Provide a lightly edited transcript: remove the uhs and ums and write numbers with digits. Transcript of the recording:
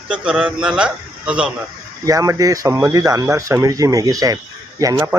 करण्याला सजावणार. यामध्ये संबंधित आमदार समीरजी मेघे साहेब यांना पण.